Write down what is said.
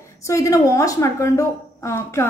So ಇದನ್ನು wash ಮಾಡ್ಕೊಂಡು.